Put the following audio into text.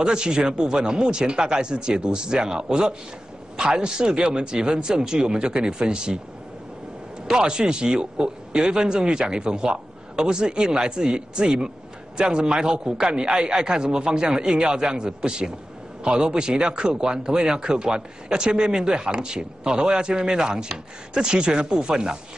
这期权的部分呢，目前大概是解读是这样啊。我说盘势给我们几分证据，我们就跟你分析多少讯息，我有一分证据讲一分话，而不是硬来自己这样子埋头苦干，你爱看什么方向的，硬要这样子不行，好都不行，一定要客观，同学一定要客观，要谦卑面对行情，哦，同学要谦卑面对行情。这期权的部分呢，